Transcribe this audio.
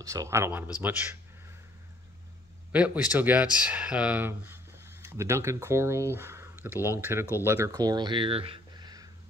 So I don't mind them as much. But we still got the Duncan coral, got the long tentacle leather coral here.